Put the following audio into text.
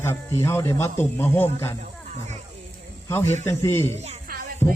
ครับที่เฮาได้มาตุ่มมาโฮมกันนะครับ เฮาเฮ็ดจังซี่ ทุก